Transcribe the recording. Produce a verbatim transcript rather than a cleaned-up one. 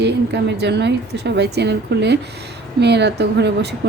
ইনকামের জন্যই তো সবাই চ্যানেল খুলে, মেয়েরা তো ঘরে বসে।